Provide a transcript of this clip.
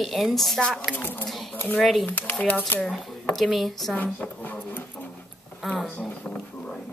In stock and ready for y'all to give me some.